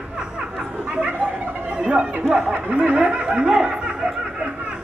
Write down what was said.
ఇదిగో, ఇదిగో, నిన్నే.